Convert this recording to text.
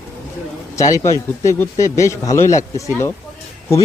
চারিপাশ ঘুরতে ঘুরতে বেশ ভালোই লাগতেছিল। খুবই।